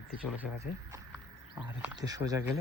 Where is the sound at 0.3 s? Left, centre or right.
Centre.